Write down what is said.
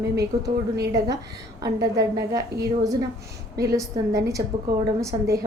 మీకు తోడు నీడగా, అండదండగా ఈ రోజున నిలుస్తుందని చెప్పుకోవడంలో సందేహం.